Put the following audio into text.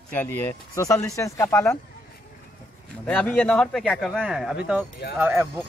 चलिए, social distance का पालन। तो अभी ये नहर पे क्या कर रहे हैं? अभी तो।